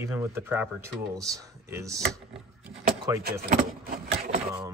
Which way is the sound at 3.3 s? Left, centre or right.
Right.